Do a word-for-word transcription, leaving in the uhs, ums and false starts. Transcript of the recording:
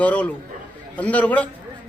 గౌరవులు అందరూ కూడా.